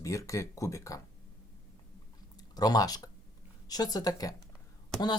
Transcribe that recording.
Збірки кубіка. Ромашка. Що це таке? У нас